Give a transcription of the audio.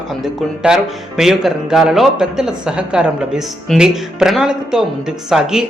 అందుకుంటారు. మీ యొక్క రంగాలలో పెద్దల సహకారం లభిస్తుంది. ప్రణాళికతో ముందుకు సాగి